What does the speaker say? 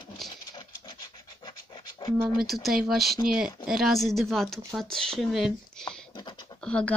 Mamy tutaj właśnie razy dwa, to patrzymy. Uwaga.